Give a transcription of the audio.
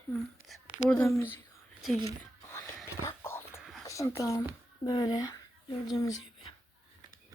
Evet. Burada müzik aleti gibi. Bir dakika oldu. Tamam. Böyle gördüğünüz gibi.